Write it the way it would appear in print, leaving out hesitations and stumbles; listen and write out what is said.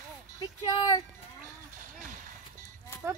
Picture.